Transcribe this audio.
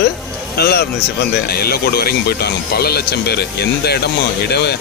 நல்லா இருந்துச்சு பந்தயம். எல்லக்கோடு வரைக்கும் போயிட்டு வாங்க. பல லட்சம் பேர். எந்த இடமும்.